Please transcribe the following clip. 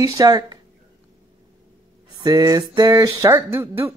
Shark. Sister shark, do do.